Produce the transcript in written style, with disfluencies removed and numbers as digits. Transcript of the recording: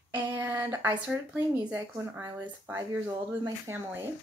And I started playing music when I was 5 years old with my family.